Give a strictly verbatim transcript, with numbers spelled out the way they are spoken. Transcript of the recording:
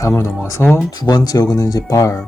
다음으로 넘어가서 두 번째 어근은 이제 bar.